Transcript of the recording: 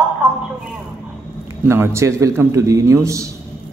Now it says welcome to the news.